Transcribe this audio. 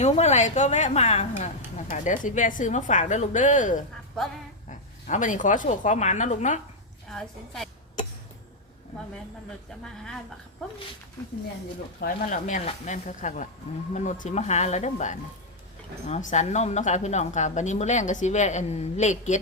หิวเมื่อไหร่ก็แวะมานะคะเดี๋ยวสิแวะซื้อมาฝากเด้อลูกเด้อ ครับผม ค่ะเอาบัดนี้ขอโชคขอหมานนะลูกเนาะ เอาสินใจว่าแม่นมนุษย์จะมาหาบ่ครับผม แม่นอยู่ลูกถอยมาแล้วแม่นละแม่นคักๆละมนุษย์สิมาหาแล้วเด้อบาดนะอ๋อสันนมเนาะค่ะพี่น้องค่ะบัดนี้มื้อแรงก็สิแวะอันเลขเกต